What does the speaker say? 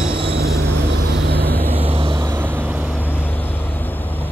(no speech)